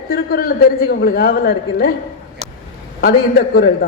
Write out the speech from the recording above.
திருக்குறள் தெரிஞ்சுக்க உங்களுக்கு ஆவலா இருக்குல்ல? அது இந்த குறள் தான்.